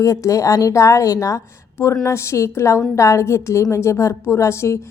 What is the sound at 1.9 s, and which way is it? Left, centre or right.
Speech, left.